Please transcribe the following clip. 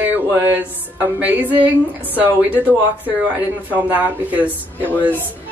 It was amazing. So we did the walkthrough. I didn't film that because it was